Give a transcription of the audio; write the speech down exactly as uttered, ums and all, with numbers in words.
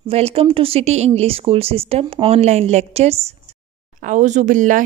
Welcome to City English School System online lectures.